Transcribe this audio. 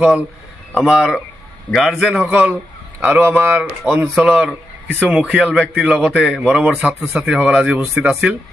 আমাৰ গাৰ্জেনসকল আৰু আমাৰ অঞ্চলৰ কিছু মুখিয়াল ব্যক্তিৰ লগতে মৰমৰ ছাত্ৰ ছাত্ৰীসকল আজি উপস্থিত আছিল।